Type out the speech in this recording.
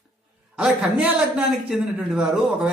అలా కన్యా లగ్నానికి చెందినటువంటి వారు ఒకవేళ